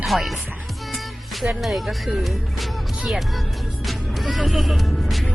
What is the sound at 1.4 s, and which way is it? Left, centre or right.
Speech, centre.